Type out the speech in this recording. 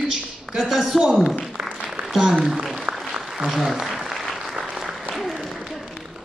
Катасонов. Танго. Пожалуйста.